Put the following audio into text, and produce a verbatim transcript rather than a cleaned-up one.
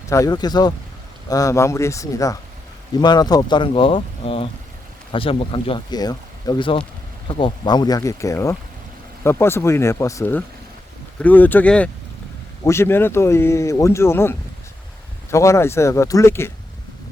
자, 이렇게 해서 어, 마무리했습니다. 이만한 터 없다는 거 어, 다시 한번 강조할게요. 여기서 하고 마무리할게요. 어, 버스 보이네요, 버스. 그리고 이쪽에 오시면은 또 이 원주는 저거 하나 있어요. 그 둘레길.